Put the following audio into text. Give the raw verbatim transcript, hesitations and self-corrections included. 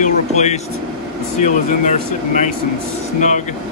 Replaced. The seal is in there sitting nice and snug.